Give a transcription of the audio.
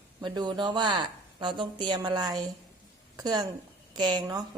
มาดูเนาะว่าเราต้องเตรียมอะไร เครื่องแกงเนาะ